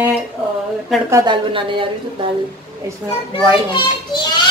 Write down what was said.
मैं तड़का दाल बनाने जा रही हूँ, तो दाल इसमें बॉयल है।